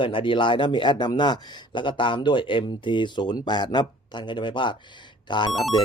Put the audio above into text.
ID Line นะมีแอดนำหน้า แล้วก็ตามด้วย MT08 นะท่านก็จะไม่พลาดการอัปเดต